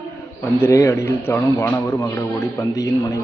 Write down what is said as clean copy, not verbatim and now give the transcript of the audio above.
வந்திரை அடிகள் தாழும் வானவர் மகுடகோடி பந்தியின் மணி.